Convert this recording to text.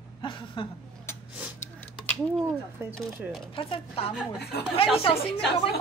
哦，飞出去了。他在打我，哎，你小心那个会。